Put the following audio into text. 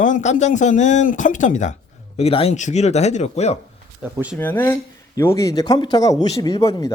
깜장선은 컴퓨터입니다. 여기 라인 주기를 다 해드렸고요. 자, 보시면은 여기 이제 컴퓨터가 51번입니다.